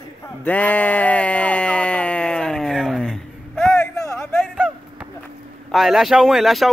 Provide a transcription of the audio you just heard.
Damn. Hey, no, I made it up. All right, last y'all win. Last y'all.